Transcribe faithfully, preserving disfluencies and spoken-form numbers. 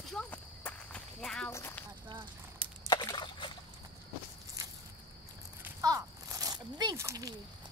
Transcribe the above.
Jump. Now, up, a big wheel.